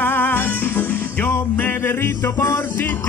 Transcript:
Yo me derrito por ti.